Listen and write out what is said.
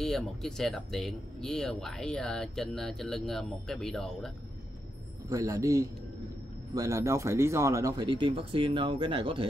Một chiếc xe đạp điện với quải trên lưng một cái bị đồ đó. Vậy là đâu phải lý do là đâu phải đi tiêm vaccine đâu, cái này có thể.